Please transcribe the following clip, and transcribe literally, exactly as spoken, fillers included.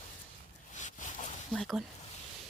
ไว้ก่อน